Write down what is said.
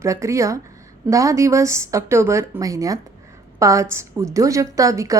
प्रक्रिया 10 दिवस ऑक्टोबर महिन्यात. 5. उद्योजकता विकास.